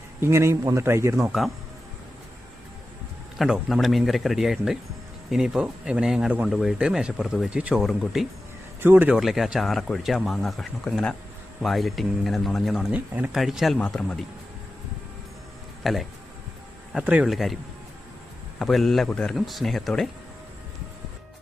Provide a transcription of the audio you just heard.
ഇങ്ങനെയും ഒന്ന് ട്രൈ ചെയ്ത് നോക്കാം. കണ്ടോ, നമ്മുടെ മീൻ കറിയൊക്കെ റെഡി ആയിട്ടുണ്ട്. ഇനിയിപ്പോൾ ഇവനെ അങ്ങോട്ട് കൊണ്ടുപോയിട്ട് മേശപ്പുറത്ത് വെച്ച് ചോറും കൂട്ടി ചൂട് ചോറിലേക്ക് ആ ചാറൊക്കെ ഒഴിച്ച് ആ മാങ്ങാ കഷ്ണമൊക്കെ ഇങ്ങനെ വായിലിട്ട് ഇങ്ങനെ നുണഞ്ഞ് നുണഞ്ഞ് അങ്ങനെ കഴിച്ചാൽ മാത്രം മതി, അല്ലേ? അത്രയേ ഉള്ളൂ കാര്യം. അപ്പോൾ എല്ലാ കൂട്ടുകാർക്കും സ്നേഹത്തോടെ.